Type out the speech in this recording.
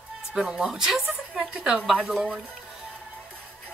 It's been a long time since I read it though, my lord.